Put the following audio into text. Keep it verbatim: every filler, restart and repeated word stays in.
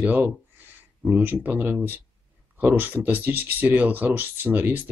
Сериал. Мне очень понравилось. Хороший фантастический сериал, хороший сценарист.